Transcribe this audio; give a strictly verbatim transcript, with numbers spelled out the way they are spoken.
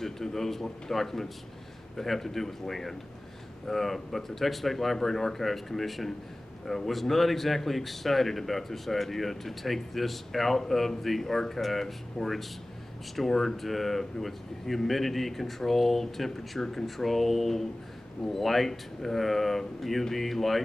To those documents that have to do with land. Uh, but the Texas State Library and Archives Commission uh, was not exactly excited about this idea to take this out of the archives where it's stored uh, with humidity control, temperature control, light, uh, U V light.